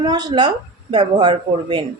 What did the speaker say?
মশলাও ব্যবহার করবেন।